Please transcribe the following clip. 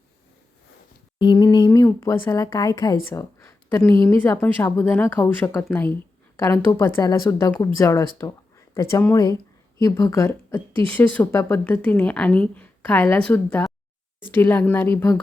नेहमी नेहमी उपवासाला काय खायचं, तर नेहमीच आपण साबुदाणा खाऊ शकत नाही, कारण तो पचायलासुद्धा खूप जड असतो. त्याच्यामुळे ही भगर अतिशय सोप्या पद्धतीने आणि खायलासुद्धा टेस्टी लागणारी भगर.